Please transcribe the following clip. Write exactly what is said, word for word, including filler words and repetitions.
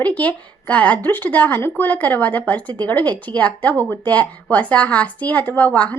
ಅವರಿಗೆ ಅದೃಷ್ಟದ ಅನುಕೂಲಕರವಾದ ಪರಿಸ್ಥಿತಿಗಳು ಹೆಚ್ಚಿಗೆ ಆಗ್ತಾ ಹೋಗುತ್ತೆ. ಹೊಸ ಆಸ್ತಿ ಅಥವಾ ವಾಹನ.